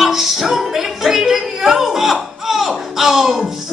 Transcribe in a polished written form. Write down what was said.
I'll soon be feeding you. Oh, oh, oh.